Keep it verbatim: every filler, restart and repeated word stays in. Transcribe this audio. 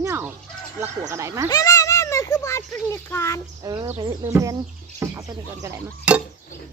เนาะละขัวก็ได้มา แม่แม่แม่มันคือบอลตัวนี้ก่อน เออไปลืมเรียนเอาตัวนี้ก่อนก็ได้มา